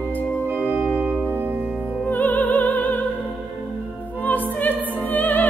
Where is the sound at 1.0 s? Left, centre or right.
Right.